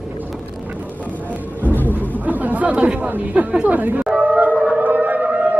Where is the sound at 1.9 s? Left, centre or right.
Right.